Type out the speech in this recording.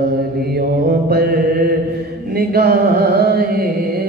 पर निगाहें।